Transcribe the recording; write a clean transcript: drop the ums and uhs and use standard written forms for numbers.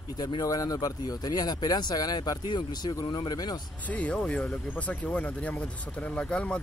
Y terminó ganando el partido. ¿Tenías la esperanza de ganar el partido, inclusive con un hombre menos? Sí, obvio. Lo que pasa es que bueno, teníamos que sostener la calma.